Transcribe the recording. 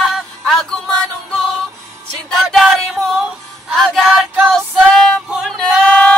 Aku menunggu cinta darimu agar kau sempurna.